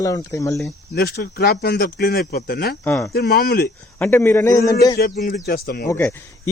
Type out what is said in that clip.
ఎలా ఉంటుంది మళ్ళీ? నెక్స్ట్ క్రాప్ అంతా క్లీన్ అయిపోతానే మామూలు. అంటే మీరు అనేది ఏంటంటే షేపింగ్ చేస్తాము. ఓకే.